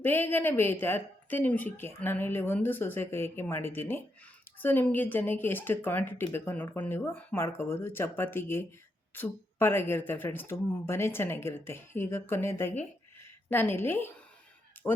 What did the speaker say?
ಬೇಗನೆ ಬೇಯುತ್ತೆ, 10 ನಿಮಿಷಕ್ಕೆ. ನಾನು ಇಲ್ಲಿ ಒಂದು ಸೋಸೆಕಾಯಿ ಹಾಕಿ ಮಾಡಿದ್ದೀನಿ. ಸೊ ನಿಮಗೆ ಜನಕ್ಕೆ ಎಷ್ಟು ಕ್ವಾಂಟಿಟಿ ಬೇಕೋ ನೋಡ್ಕೊಂಡು ನೀವು ಮಾಡ್ಕೋಬೋದು. ಚಪಾತಿಗೆ ಸೂಪರಾಗಿರುತ್ತೆ ಫ್ರೆಂಡ್ಸ್, ತುಂಬಾ ಚೆನ್ನಾಗಿರುತ್ತೆ. ಈಗ ಕೊನೆಯದಾಗಿ ನಾನಿಲ್ಲಿ.